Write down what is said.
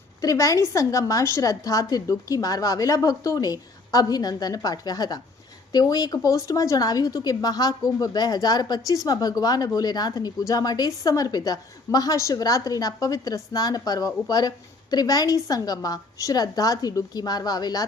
ત્રિવેણી સંગમમાં શ્રદ્ધાથી ડૂબકી મારવા આવેલા ભક્તોને અભિનંદન પાઠવ્યા હતા. તેઓએ એક પોસ્ટમાં જણાવ્યું હતું કે મહાકુંભ 2025માં ભગવાન ભોલેનાથની પૂજા માટે સમર્પિત મહાશિવરાત્રિના પવિત્ર સ્નાન પર્વ ઉપર ત્રિવેણી સંગમમાં શ્રદ્ધાથી ડૂબકી મારવા આવેલા.